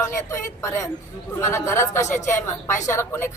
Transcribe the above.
येतो इथपर्यंत. तुम्हाला गरज कशाची आहे मग? पैशाला कोणी?